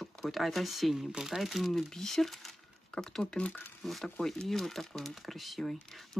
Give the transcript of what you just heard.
Какой-то. А, это осенний был, да? Это именно бисер, как топпинг. Вот такой. И вот такой вот красивый.